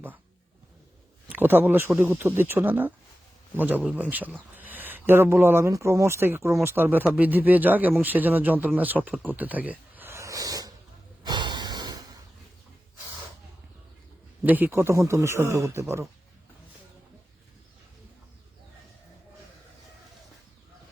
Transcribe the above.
কথা বললে সঠিক উত্তর দিচ্ছ না, না মজা বুঝবো ইনশাল্লাহ। ইয়া রাব্বুল আলামিন, ক্রমশ থেকে ক্রমশ তার ব্যথা বৃদ্ধি পেয়ে যাক এবং সে যেন যন্ত্রণায় ছটফট করতে থাকে। দেখি কতক্ষণ তুমি সহ্য করতে পারো।